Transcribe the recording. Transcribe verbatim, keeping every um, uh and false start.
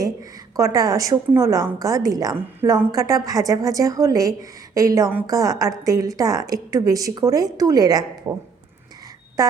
কটা শুকনো লঙ্কা দিলাম। লঙ্কাটা ভাজা ভাজা হলে এই লঙ্কা আর তেলটা একটু বেশি করে তুলে রাখবো।